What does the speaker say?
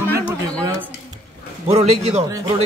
Puro líquido, puro líquido.